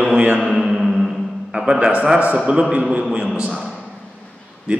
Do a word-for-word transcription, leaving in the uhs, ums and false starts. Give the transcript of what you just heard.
Yang apa dasar sebelum ilmu-ilmu yang besar. Jadi